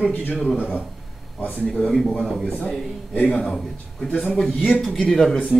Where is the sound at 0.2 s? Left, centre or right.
Left.